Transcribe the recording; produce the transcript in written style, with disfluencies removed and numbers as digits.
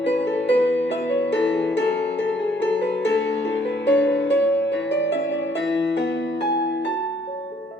(no speech)